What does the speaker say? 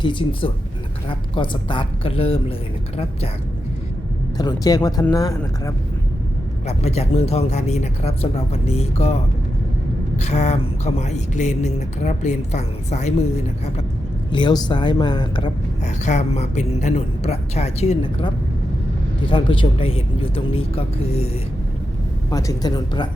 ที่สิ้นสุดนะครับ ก็สตาร์ทก็เริ่มเลยนะครับ จาก ถนนแจ้งวัฒนะนะครับ กลับมาจากเมืองทองธานีนะครับสำหรับวันนี้ก็ ข้ามเข้ามาอีกเลนหนึ่งนะครับ เลนฝั่งซ้ายมือนะครับเลี้ยวซ้ายมาครับข้ามมาเป็นถนนประชาชื่นนะครับ ที่ท่านผู้ชมได้เห็นอยู่ตรงนี้ก็คือ มาถึงถนนประ